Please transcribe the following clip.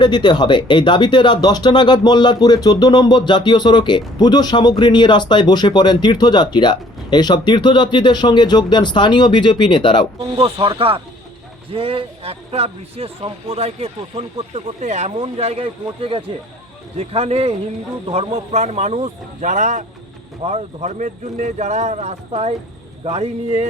দিতে হবে। এই দাবিতে রাত 10টা নাগাদ মল্লারপুরে 14 নম্বর জাতীয় সড়কে পুজোর সামগ্রী নিয়ে রাস্তায় বসে পড়েন তীর্থযাত্রীরা। এইসব তীর্থযাত্রীদের সঙ্গে যোগ দেন স্থানীয় বিজেপি নেতারাও। পশ্চিমবঙ্গ সরকার যে একটা বিশেষ সম্প্রদায়কে তোষণ করতে করতে এমন জায়গায় পৌঁছে গেছে যেখানে হিন্দু ধর্মপ্রাণ মানুষ যারা ধর্মের জন্যে যারা রাস্তায় গাড়ি নিয়ে।